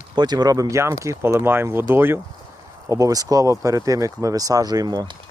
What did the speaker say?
Потім робимо ямки, поливаємо водою. Обов'язково перед тим, як ми висаджуємо.